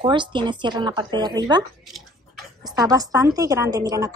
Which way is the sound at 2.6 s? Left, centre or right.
Centre.